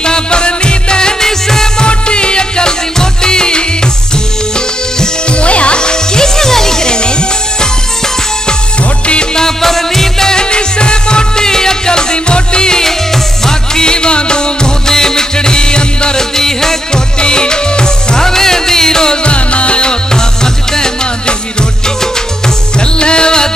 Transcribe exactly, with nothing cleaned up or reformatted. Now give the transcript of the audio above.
परनी देनी से मोटी अकल दी मोटी। मोया कैसे गाली करने? मोटी ता परनी देनी से मोटी अकल दी मोटी, माखी वांगू मुंह दी मिठड़ी अंदर दी है खोटी। खावे दी रोजाना ओ ता पंज टैमां दी रोटी। कल्ले।